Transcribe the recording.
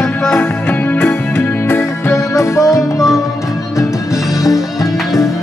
Chi se ne.